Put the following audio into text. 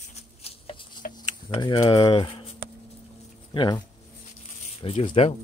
They, you know, they just don't.